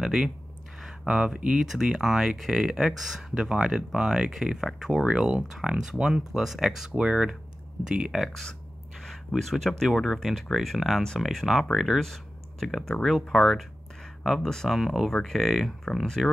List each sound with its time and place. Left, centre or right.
0.0 s speech: centre
9.4 s speech: centre
12.0 s a sound: centre
13.0 s speech: centre
14.4 s speech: centre
14.7 s speech: centre